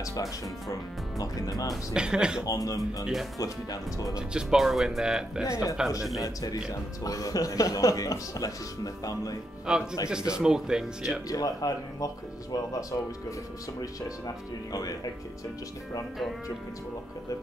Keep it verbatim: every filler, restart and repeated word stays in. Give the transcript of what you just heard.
Satisfaction from knocking them out, seeing what they've got on them, and Yeah. flushing it down the toilet. Just borrowing their, their stuff yeah, yeah, permanently. Pushing their teddies Yeah. down the toilet, any belongings, letters from their family. They can Oh, just, just the go. small things, yeah. Do you, do you like hiding in lockers as well? That's always good. If, if somebody's chasing after you and you've got Oh, yeah. your head kicked in, just nip around the corner and jump into a locker. They've